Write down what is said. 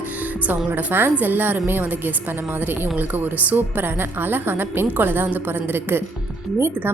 So அவங்களோட fans எல்லாருமே வந்து கெஸ் பண்ண மாதிரி இவங்களுக்கு ஒரு சூப்பரான அழகான பெண் குழந்தை தான் வந்து பிறந்திருக்கு. நேற்று தான்.